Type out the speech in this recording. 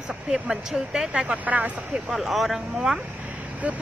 សុខភាពមិនឈឺទេតែគាត់ប្រើឲ្យសុខភាពគាត់ល្អរឹងមាំគឺ។